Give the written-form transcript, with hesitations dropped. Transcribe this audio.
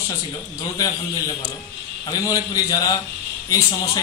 ছিল, দুটোটাই আলহামদুলিল্লাহ ভালো। আমি মনে করি যারা এই সমস্যায়।